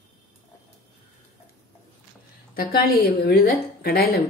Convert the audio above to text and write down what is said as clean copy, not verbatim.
தக்காளி விழுத கடாயில்.